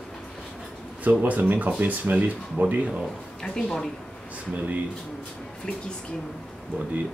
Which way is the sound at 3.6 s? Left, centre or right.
Centre.